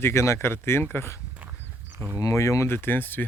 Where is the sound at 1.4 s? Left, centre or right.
Right.